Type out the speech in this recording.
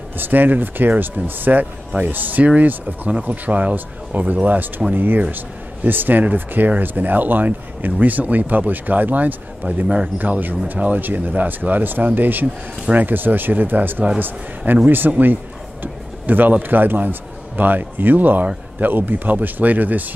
The standard of care has been set by a series of clinical trials over the last 20 years. This standard of care has been outlined in recently published guidelines by the American College of Rheumatology and the Vasculitis Foundation for ANCA-associated vasculitis, and recently developed guidelines by EULAR that will be published later this